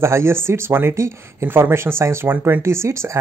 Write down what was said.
The highest seats 180, Information Science 120 seats.